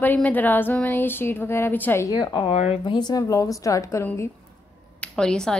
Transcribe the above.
पर ही मैं दराज में मैंने ये शीट वगैरह बिछाई है और वहीं से मैं व्लॉग स्टार्ट करूँगी। और ये सारे।